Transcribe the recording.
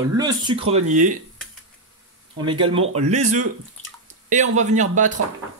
Le sucre vanillé. On met également les œufs. Et on va venir battre.